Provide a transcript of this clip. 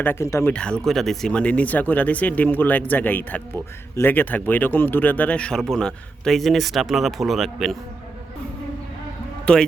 এটা কিন্তু আমি ঢাল কইরা দিছি, মানে নিচা কইরা দিছি, ডিমগুলো এক জায়গায় থাকবো, লেগে থাকবো, এরকম দূরে দাঁড়ায় সরবো না। তো এই জিনিসটা আপনারা ফলো রাখবেন। তো এই